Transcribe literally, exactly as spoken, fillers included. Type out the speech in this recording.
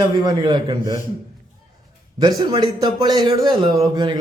ಅಭಿಮಾನಿಗಳು ಹಾಕೊಂಡು ದರ್ಶನ್ ಮಾಡಿದ ತಪ್ಪಳೆ ಹೇಳುದೇ ಅಲ್ಲ ಅವ್ರ ಅಭಿಮಾನಿಗಳು.